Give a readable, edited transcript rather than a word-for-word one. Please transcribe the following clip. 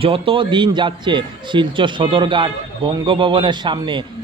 যত দিন যাচ্ছে শিলচর সদরঘাট বঙ্গভবনের সামনে।